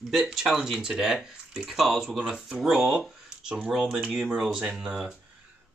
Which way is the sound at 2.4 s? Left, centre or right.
Right.